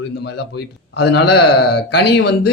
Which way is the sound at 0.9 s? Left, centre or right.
Left.